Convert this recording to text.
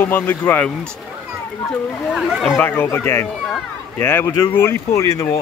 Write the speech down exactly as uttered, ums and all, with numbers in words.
On the ground and back up again. Yeah, we'll do a roly-poly in the water.